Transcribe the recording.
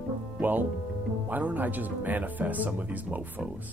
Well, why don't I just manifest some of these mofos?